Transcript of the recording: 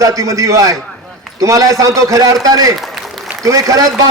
जातीमध्ये आहे. तुम्हाला सांगतो, खऱ्या अर्थाने तुम्ही खरंच.